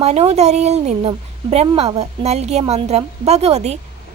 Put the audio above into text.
മനോധരയിൽ നിന്നും ബ്രഹ്മാവ് നൽകിയ മന്ത്രം ഭഗവതി.